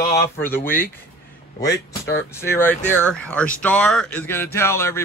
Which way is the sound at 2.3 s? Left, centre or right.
Centre.